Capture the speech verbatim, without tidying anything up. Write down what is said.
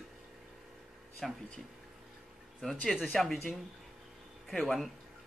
橡皮筋，怎么借着橡皮筋可以玩？